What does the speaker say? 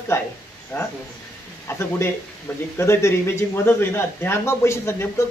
काय हा? असं कुठे म्हणजे कधीतरी इमेजिंग म्हणत होई ना, ध्यानमा पैसे नेमकं.